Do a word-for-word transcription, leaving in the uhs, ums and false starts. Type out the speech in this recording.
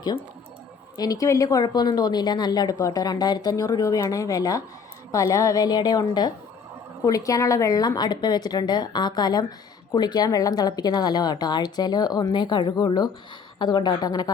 എനിക്ക് വലിയ കുഴപ്പമൊന്നും തോന്നിയില്ല. നല്ല അടുപ്പാണ് കേട്ടോ. രണ്ടായിരത്തഞ്ഞൂറ് രൂപയാണ് വില. പല വിലയുടെ ഉണ്ട്. കുളിക്കാനുള്ള വെള്ളം അടുപ്പിൽ വെച്ചിട്ടുണ്ട്. ആ കലം കുളിക്കാൻ വെള്ളം തിളപ്പിക്കുന്ന കലമാണ് കേട്ടോ. ആഴ്ചയിൽ ഒന്നേ കഴുകുള്ളൂ, അതുകൊണ്ടാണ് കേട്ടോ അങ്ങനെ.